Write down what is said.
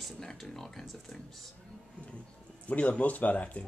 In acting and all kinds of things. What do you love most about acting?